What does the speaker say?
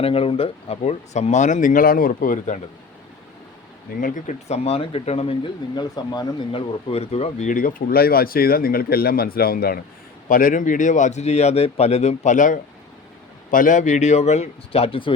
സമ്മാനങ്ങളുണ്ട്. അപ്പോൾ സമ്മാനം നിങ്ങളാണ് ഉറപ്പുവരുത്തേണ്ടത്. നിങ്ങൾക്ക് സമ്മാനം കിട്ടണമെങ്കിൽ നിങ്ങൾ സമ്മാനം നിങ്ങൾ ഉറപ്പുവരുത്തുക. വീഡിയോ ഫുള്ളായി വാച്ച് ചെയ്താൽ നിങ്ങൾക്കെല്ലാം മനസ്സിലാവുന്നതാണ്. പലരും വീഡിയോ വാച്ച് ചെയ്യാതെ പലതും പല പല വീഡിയോകൾ സ്റ്റാറ്റസ്.